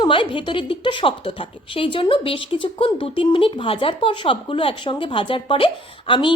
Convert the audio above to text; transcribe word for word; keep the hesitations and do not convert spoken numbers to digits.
সময় ভেতরের দিকটা শক্ত থাকে, সেই জন্য বেশ কিছুক্ষণ দু তিন মিনিট ভাজার পর, সবগুলো একসঙ্গে ভাজার পরে আমি।